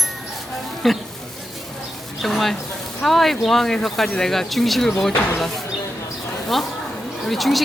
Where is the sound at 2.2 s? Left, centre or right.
Centre.